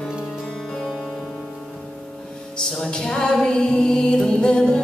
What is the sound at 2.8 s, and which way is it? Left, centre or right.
Music, centre.